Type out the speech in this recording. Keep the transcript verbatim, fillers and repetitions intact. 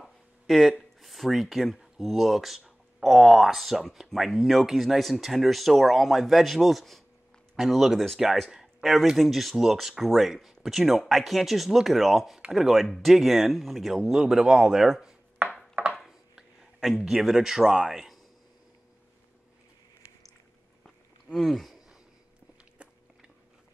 It freaking looks awesome. My gnocchi's nice and tender, so are all my vegetables. And look at this, guys. Everything just looks great. But you know, I can't just look at it all. I gotta go ahead and dig in. Let me get a little bit of all there and give it a try. Mm.